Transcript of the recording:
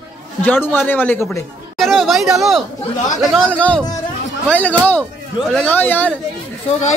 झाड़ू मारने वाले कपड़े। करो भाई, डालो, लगाओ, लगाओ भाई, लगाओ, लगाओ यार। So guys.